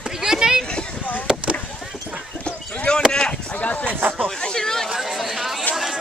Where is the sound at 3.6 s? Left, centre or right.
Left.